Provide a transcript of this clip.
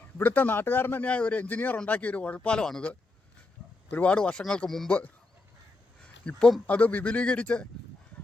ഇവിടുത്തെ നാട്ടുകാരൻ തന്നെയായ ഒരു എഞ്ചിനീയർ ഉണ്ടാക്കിയ ഒരു കുഴൽപ്പാലമാണിത്, ഒരുപാട് വർഷങ്ങൾക്ക് മുമ്പ്. ഇപ്പം അത് വിപുലീകരിച്ച്.